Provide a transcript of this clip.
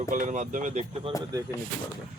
কলের মাধ্যমে দেখতে পারবে, দেখে নিতে পারবে।